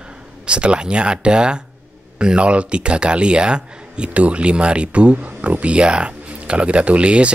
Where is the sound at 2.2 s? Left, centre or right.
Right.